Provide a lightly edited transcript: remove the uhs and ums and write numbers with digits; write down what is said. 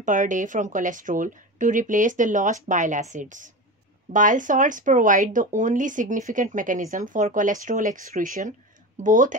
per day from cholesterol to replace the lost bile acids. Bile salts provide the only significant mechanism for cholesterol excretion, both